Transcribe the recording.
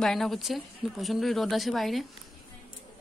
বায়না করছে, কিন্তু প্রচণ্ডই রোদ আছে বাইরে।